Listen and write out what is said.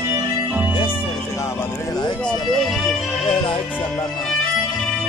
Τέσσερις έκανα, πάτερ, έλα έξι, έλα έξι, αλλά να.